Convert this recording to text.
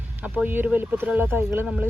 അപ്പോൾ ഈ ഒരു വലിപ്പത്തിലുള്ള തൈകൾ നമ്മൾ